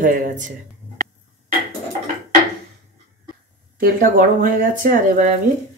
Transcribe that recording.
হয়ে গেছে, তেলটা গরম হয়ে গেছে। আর এবার আমি